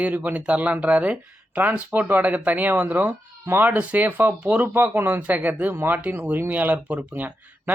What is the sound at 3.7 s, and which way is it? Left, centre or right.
Speech, right.